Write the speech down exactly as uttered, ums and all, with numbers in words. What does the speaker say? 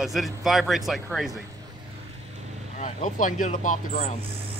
It vibrates like crazy. All right, hopefully I can get it up off the ground.